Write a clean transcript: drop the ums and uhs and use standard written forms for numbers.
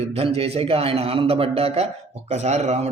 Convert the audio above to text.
యుద్ధం చేసాక ఆయన ఆనందపడ్డాక ఒక్కసారి రాముడు.